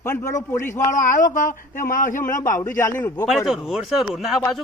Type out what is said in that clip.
પણ પેલો પોલીસ વાળો આવ્યો કે તે મારો છે હમણાં બાવડું ચાલીને ઊભો કર્યો. પણ એ તો રોડ છે, રોડના આ બાજુ.